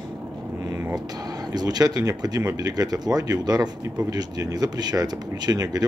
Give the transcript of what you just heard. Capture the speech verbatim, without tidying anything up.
Вот. Излучатель необходимо оберегать от влаги, ударов и повреждений. Запрещается подключение.